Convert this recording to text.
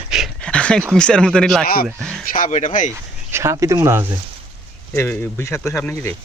Kutcher মতনই লাগছে। সাপ এটা ভাই। সাপই তো মনে আছে। বিষাক্ত সাপ নাকি রে?